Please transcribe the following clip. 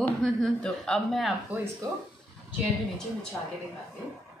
तो अब मैं आपको इसको चेयर के नीचे बिछा के दिखाती हूँ।